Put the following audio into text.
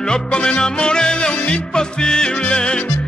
Loco me enamoré de un imposible.